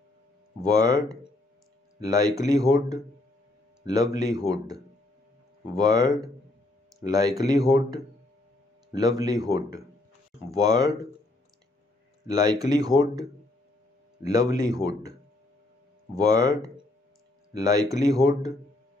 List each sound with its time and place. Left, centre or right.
0.6 s speech: centre
5.8 s speech: centre
12.3 s speech: centre
16.3 s speech: centre